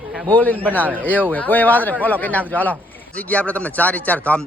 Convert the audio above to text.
બોલીને બનાવે એવું હે. કોઈ વાત નહીં, ફોલો કરી નાખજો. હાલો, જગ્યા આપણે તમને ચારે ચાર ધામ.